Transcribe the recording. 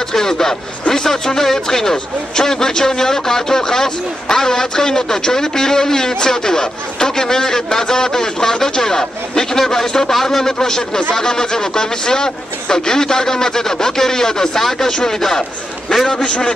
ეწყინოს და ვისაც უნდა ეწყინოს. ჩვენ გვირჩევნია, რომ ქართულ ხალხს არ ვაწყინოთ და ჩვენი პირველი ინიციატივა, თუ კი მივიღებთ ნაძალადევის მხარდაჭერა, იქნება ის, რომ პარლამენტმა შექმნას საგამოძიებო კომისია და გივი თარგამაძე და ბოკერია და სააკაშვილი და მერაბიშვილი.